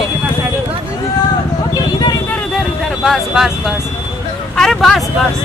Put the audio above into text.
Okay, इधर इधर इधर इधर, बस बस बस, अरे बस बस।